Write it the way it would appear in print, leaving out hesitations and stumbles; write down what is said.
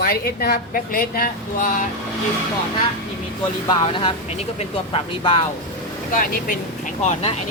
YS นะครับ Black Red นะตัวยีสปอร์ตนะนี่มีตัว rebound นะครับอันนี้ก็เป็นตัวปรับ rebound แล้วก็อันนี้เป็นแข็งอ่อนนะอันนี้